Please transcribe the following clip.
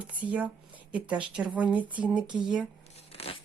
І теж червоні цінники є.